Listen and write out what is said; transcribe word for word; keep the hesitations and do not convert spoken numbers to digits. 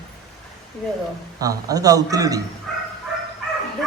ഇതോ? ആ, അത് കൗത്തിലിടി.